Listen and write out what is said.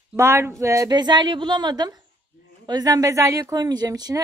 Bezelye bulamadım. O yüzden bezelye koymayacağım içine.